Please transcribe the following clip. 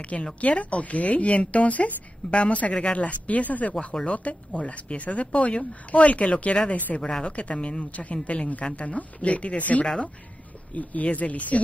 Quien lo quiera. Ok. Y entonces vamos a agregar las piezas de guajolote o las piezas de pollo, o el que lo quiera deshebrado, que también mucha gente le encanta, ¿no? Leti, deshebrado. Y es delicioso.